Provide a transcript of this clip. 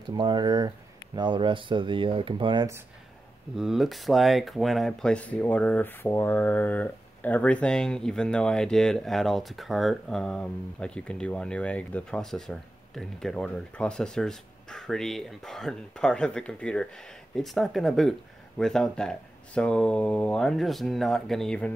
The monitor and all the rest of the components. Looks like when I placed the order for everything, even though I did add all to cart, like you can do on Newegg, the processor didn't get ordered. Processor's pretty important part of the computer. It's not gonna boot without that. So I'm just not gonna even